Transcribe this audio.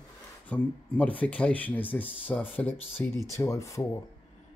For modification is this Philips CD204.